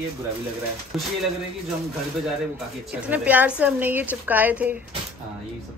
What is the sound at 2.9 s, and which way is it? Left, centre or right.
A woman's voice, centre.